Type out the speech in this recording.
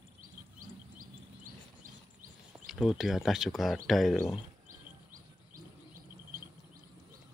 Tuh di atas juga ada itu.